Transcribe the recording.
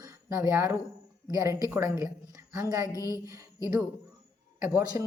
ನಾವು ಯಾರೂ ಗ್ಯಾರಂಟಿ ಕೊಡೋಂಗಿಲ್ಲ. ಹಾಗಾಗಿ ಇದು ಅಬಾರ್ಷನ್.